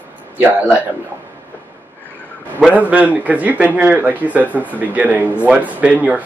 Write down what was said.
Yeah, I let him know. What has been, because you've been here, like you said, since the beginning, what's been your